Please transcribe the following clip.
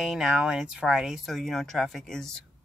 Now, and it's Friday, so you know traffic is